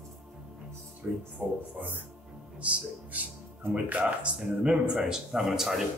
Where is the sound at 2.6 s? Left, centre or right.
Right.